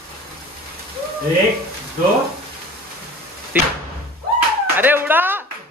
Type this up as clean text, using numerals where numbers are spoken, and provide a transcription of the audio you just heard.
1 2 3. अरे उड़ा।